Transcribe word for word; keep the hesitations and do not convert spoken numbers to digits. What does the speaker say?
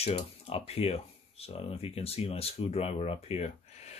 Up here. So I don't know if you can see my screwdriver up here.